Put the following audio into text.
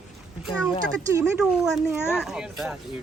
เอาจักรจีไม่ดูอันเนี้ย